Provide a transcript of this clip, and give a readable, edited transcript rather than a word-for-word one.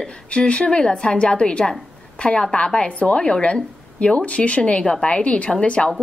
只是为了参加对战。他要打败所有人，尤其是那个白帝城的小。